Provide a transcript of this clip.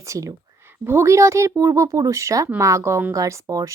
ছিল। ভগীরথের পূর্বপুরুষরা মা গঙ্গার স্পর্শ।